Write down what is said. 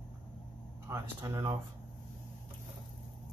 All right, it's turning off.